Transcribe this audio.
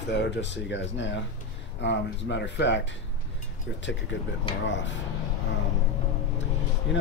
Though, just so you guys know. As a matter of fact, we're gonna take a good bit more off. You know.